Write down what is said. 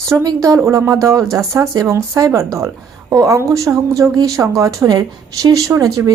শ্রমিক দল, ওলামা দল, জাসাস এবং সাইবার দল ও অঙ্গ সহযোগী সংগঠনের শীর্ষ নেতৃবৃন্দ।